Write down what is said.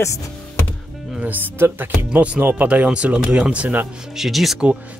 Jest taki mocno opadający, lądujący na siedzisku.